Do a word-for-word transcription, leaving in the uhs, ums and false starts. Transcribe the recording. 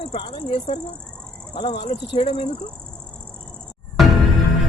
ప్రార్థన చేస్తారుగా, మళ్ళీ వాళ్ళు వచ్చి చేయడం ఎందుకు?